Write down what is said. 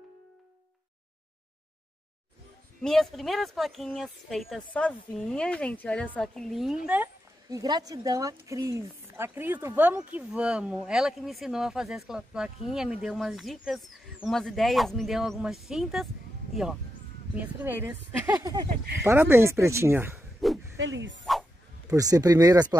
Minhas primeiras plaquinhas feitas sozinha, gente, olha só que linda. E gratidão à Cris, a Cris do Vamos Que Vamos. Ela que me ensinou a fazer as plaquinhas, me deu umas dicas, umas ideias, me deu algumas tintas. E ó, minhas primeiras. Parabéns, Pretinha. Feliz. Por ser primeiras plaquinhas.